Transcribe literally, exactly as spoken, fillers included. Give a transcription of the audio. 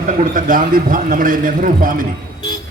കൊടുത്ത ഗാന്ധി ഭ- നമ്മുടെ നെഹ്റു ഫാമിലി.